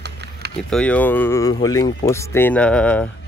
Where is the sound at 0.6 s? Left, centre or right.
Centre.